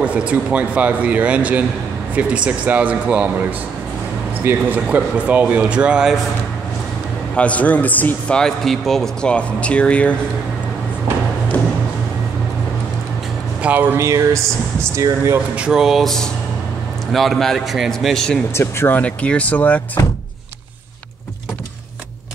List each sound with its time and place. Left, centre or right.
0.0 s speech: centre
4.5 s speech: centre
7.3 s speech: centre
8.4 s speech: centre
13.6 s speech: right
13.9 s speech: right
15.5 s a man's voice: centre
18.5 s speech: left